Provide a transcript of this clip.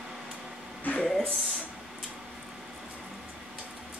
Yes.